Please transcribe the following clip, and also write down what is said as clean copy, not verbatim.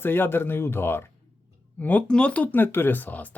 Це ядерний удар. Ну тут не Турісас.